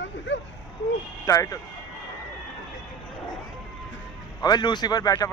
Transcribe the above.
Tight. अबे Lucifer बैठा।